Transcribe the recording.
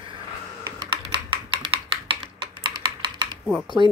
We'll clean